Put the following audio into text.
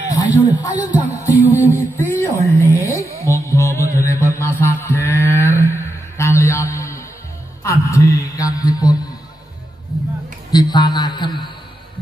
Ayo, ayo ndang diwiwiti yo, Le. Monggo panjenenganipun Mas Ader kalian Adi ingkang dipun kitanaken.